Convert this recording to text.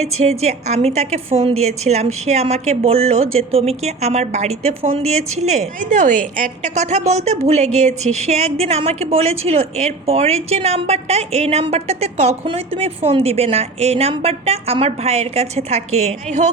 যে আমি তাকে ফোন দিয়েছিলাম। সে আমাকে বলল যে তুমি কি আমার বাড়িতে ফোন দিয়েছিলে? By the way, একটা কথা বলতে ভুলে গিয়েছি, সে একদিন আমাকে বলেছিল এর পরের যে নাম্বারটা, এই নাম্বারটাতে কখনোই তুমি ফোন দিবে না, এই নাম্বারটা আমার ভাইয়ের কাছে থাকে। যাই হোক।